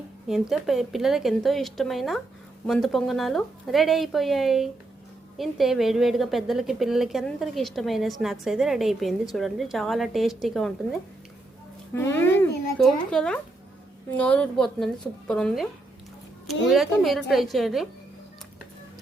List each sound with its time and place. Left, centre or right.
0.3 s a woman's voice: centre
11.9 s a woman's voice: centre
16.6 s a woman's voice: centre